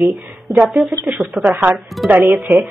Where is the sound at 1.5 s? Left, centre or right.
Right.